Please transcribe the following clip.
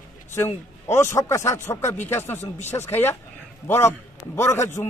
Chwng o sabka saath sabka bikas no chwng biswas khaiya. Borok khe.